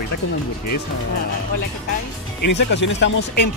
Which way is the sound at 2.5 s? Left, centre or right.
Left.